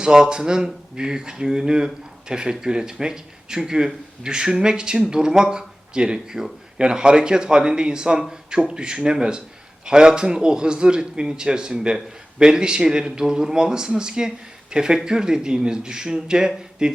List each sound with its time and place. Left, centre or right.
0.0 s speech: centre